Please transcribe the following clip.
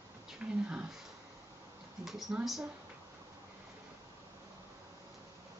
3.5. I think it's nicer.